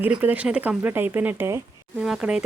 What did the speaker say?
గిరి ప్రదక్షిణ అయితే కంప్లీట్ అయిపోయినట్టే. మేము అక్కడైతే.